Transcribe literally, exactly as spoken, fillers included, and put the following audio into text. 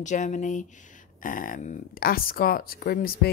Germany, um, Ascot, Grimsby.